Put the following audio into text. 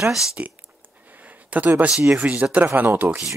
らして、例えば CFG だったらファノートを基準。